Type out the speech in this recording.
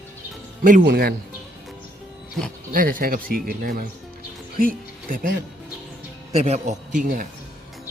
ไม่รู้เหมือนกัน น่าจะใช้กับสีอื่นได้มั้ง เฮ้ย แต่แบบออกจริงอ่ะ